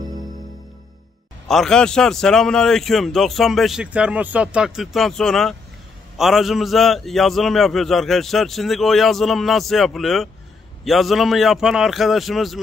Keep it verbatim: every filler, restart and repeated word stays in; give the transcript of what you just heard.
Arkadaşlar selamun aleyküm. doksan beşlik termostat taktıktan sonra aracımıza yazılım yapıyoruz arkadaşlar. Şimdi o yazılım nasıl yapılıyor? Yazılımı yapan arkadaşımız.